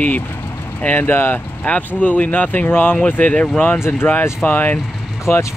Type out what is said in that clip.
Jeep, and absolutely nothing wrong with it. It runs and drives fine. Clutch.